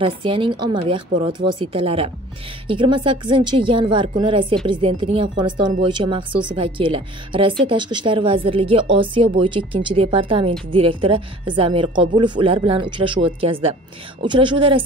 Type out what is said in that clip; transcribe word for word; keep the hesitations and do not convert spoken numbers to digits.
Rossiyaning ommaviy axborot vositalari. Yigirma sakkizinchi yanvar kuni Rossiya prezidentining Afg'oniston bo'yicha maxsus vakili, Rossiya Tashqi ishlar vazirligi Osiyo bo'yicha ikkinchi departamenti direktori Zamir Qobulov ular bilan uchrashuv o'tkazdi. Uchrashuvda.